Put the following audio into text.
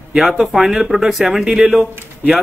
या तो final product 70 ले लो या।